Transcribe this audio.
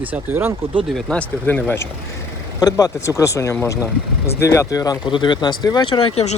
10 ранку до 19 години вечора. Придбати цю красуню можна з 9 ранку до 19 вечора, як я вже